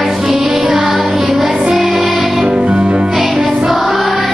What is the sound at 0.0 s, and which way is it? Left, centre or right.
Music, centre.